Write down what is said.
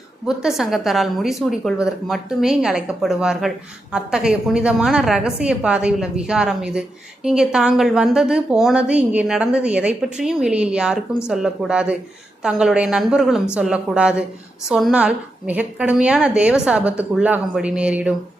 புத்த சங்கத்தரால் முடிசூடி கொள்வதற்கு மட்டுமே இங்கு அழைக்கப்படுவார்கள். அத்தகைய புனிதமான ரகசிய பாதையுள்ள விகாரம் இது. இங்கே தாங்கள் வந்தது, போனது, இங்கே நடந்தது எதை பற்றியும் வெளியில் யாருக்கும் சொல்லக்கூடாது. தங்களுடைய நண்பர்களும் சொல்லக்கூடாது. சொன்னால் மிக கடுமையான தேவசாபத்துக்கு உள்ளாகும்படி நேரிடும்.